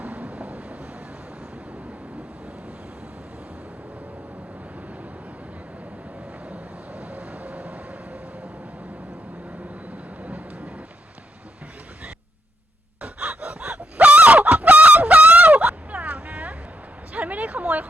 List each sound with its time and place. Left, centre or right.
0.0 s vehicle: right
6.5 s vehicle: right
13.0 s gasp: right
13.7 s chicken: right
15.4 s a sound: right